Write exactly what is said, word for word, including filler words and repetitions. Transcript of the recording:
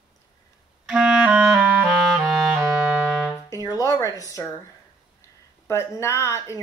In your low register, but not in